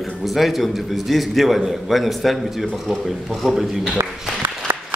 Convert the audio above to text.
Как вы знаете, он где-то здесь. Где Ваня? Ваня, встань, мы тебе похлопаем. Похлопайте ему, товарищи.